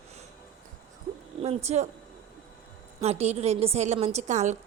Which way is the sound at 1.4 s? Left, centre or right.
Right.